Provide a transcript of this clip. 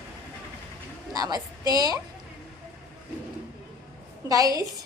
Namaste. Guys.